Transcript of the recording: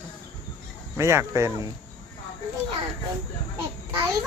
ไม่อยากเป็น ไม่อยากเป็นเป็ดไก่